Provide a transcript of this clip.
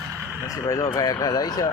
નરસિંહભાઈ જો ગાય ઘા જાય છે.